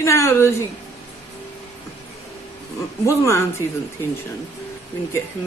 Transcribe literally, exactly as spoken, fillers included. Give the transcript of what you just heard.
You know, she wasn't my auntie's intention. When get.